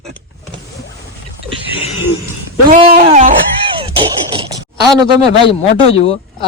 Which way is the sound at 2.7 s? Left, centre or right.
Right.